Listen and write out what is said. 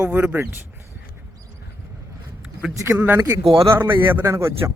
Kovvur bridge కిందడానికి గోదావరిలో ఈదడానికి వచ్చాం.